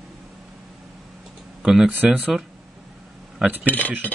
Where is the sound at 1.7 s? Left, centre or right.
Centre.